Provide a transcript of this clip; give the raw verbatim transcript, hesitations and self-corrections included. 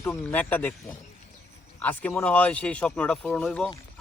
একটু মেঘটা দেখবো। আজকে মনে হয় সেই স্বপ্নটা পূরণ হইব।